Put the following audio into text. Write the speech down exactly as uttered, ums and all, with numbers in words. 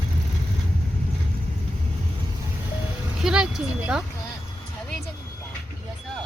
큐라이트입니다. 좌회전입니다. 이어서.